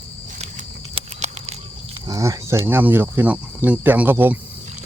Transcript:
ใส่งามอยู่ดอกพี่น้องหนึ่งแต้มครับผม